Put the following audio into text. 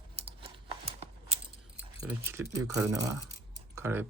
Şöyle kilitli yukarı neva. Kare.